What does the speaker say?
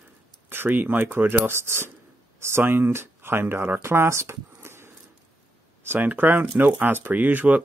3 micro adjusts, signed Heimdallr clasp, signed crown, no, as per usual.